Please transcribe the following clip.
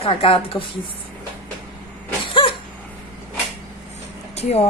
Cagada que eu fiz. Que